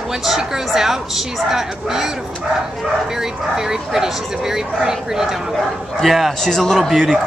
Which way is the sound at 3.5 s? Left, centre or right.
Centre.